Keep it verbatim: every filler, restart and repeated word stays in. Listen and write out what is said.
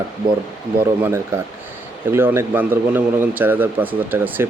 বড় বড় মানের কাঠ। এগুলো অনেক বান্দরবনে মনে করেন চার হাজার পাঁচ হাজার টাকা। সেফ।